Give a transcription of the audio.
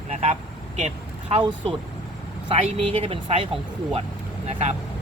นะครับ เก็บเข้าสุด ไซส์นี้ก็จะเป็นไซส์ของขวดนะครับ